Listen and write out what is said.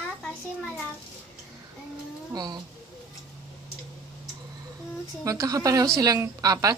Kasi malap. Ano? Oh. Magkakapareho silang apat?